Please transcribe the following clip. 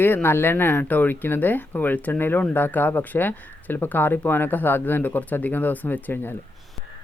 നല്ലെണ്ണയാണ് കേട്ടോ ഒഴിക്കുന്നത്. അപ്പോൾ വെളിച്ചെണ്ണയിലും ഉണ്ടാക്കാം, പക്ഷേ ചിലപ്പോൾ കാറി പോകാനൊക്കെ സാധ്യതയുണ്ട് കുറച്ചധികം ദിവസം വെച്ച് കഴിഞ്ഞാൽ.